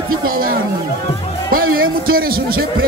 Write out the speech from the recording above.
Dzigwa vanhu kwaive mutore zvinhu.